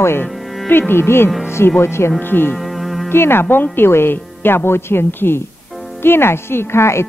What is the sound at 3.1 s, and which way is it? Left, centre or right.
Speech, left.